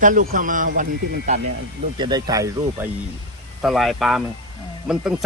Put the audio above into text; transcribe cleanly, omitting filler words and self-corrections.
ถ้าลูกเข้ามาวันที่มันตัดเนี่ย ลูกจะได้ถ่ายรูปไอ้ ทลายปาล์มมันต้อง